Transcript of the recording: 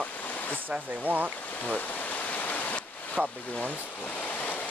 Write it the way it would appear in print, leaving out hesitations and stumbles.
The size they want, but caught bigger ones. But.